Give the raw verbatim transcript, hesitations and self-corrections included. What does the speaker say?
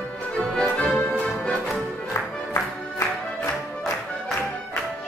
(no speech)